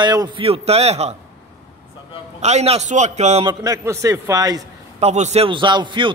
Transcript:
É o fio terra? Aí na sua cama, como é que você faz para você usar o fio